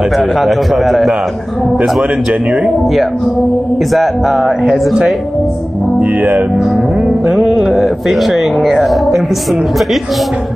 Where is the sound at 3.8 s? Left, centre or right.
Centre.